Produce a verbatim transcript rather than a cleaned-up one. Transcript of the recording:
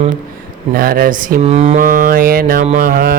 நரசிம்மாய நமஹ.